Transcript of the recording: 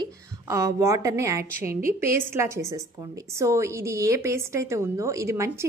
వాటర్ని యాడ్ చేయండి, పేస్ట్లా చేసేసుకోండి. సో ఇది ఏ పేస్ట్ అయితే ఉందో ఇది మంచి